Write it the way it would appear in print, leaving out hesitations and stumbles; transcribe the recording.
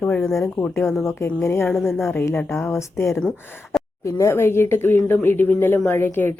വൈകുന്നേരം കൂട്ടി വന്നതൊക്കെ എങ്ങനെയാണെന്ന് അറിയില്ല കേട്ടോ, ആ അവസ്ഥയായിരുന്നു. പിന്നെ വൈകിട്ട് വീണ്ടും ഇടിമിന്നലും മഴയൊക്കെ ആയിട്ട്.